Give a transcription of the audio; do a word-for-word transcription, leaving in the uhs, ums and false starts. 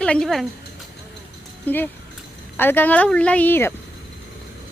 அஞ்சு பாருங்க, இங்கே அதுக்காங்களாம் ஃபுல்லாக ஈரம்.